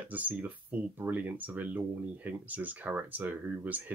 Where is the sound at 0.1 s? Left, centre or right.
Right.